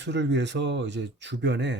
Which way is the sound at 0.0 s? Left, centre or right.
Right.